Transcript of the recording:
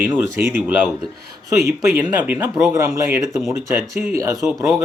ஒரு செய்தி உலாவுது. ஸோ இப்போ என்ன அப்படின்னா, ப்ரோக்ராம்லாம் எடுத்து முடிச்சாச்சு. ஸோ